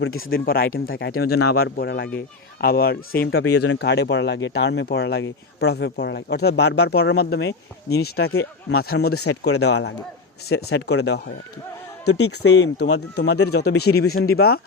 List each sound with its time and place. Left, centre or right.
0.3 s speech: left
9.1 s speech: left
10.5 s speech: left
12.2 s speech: left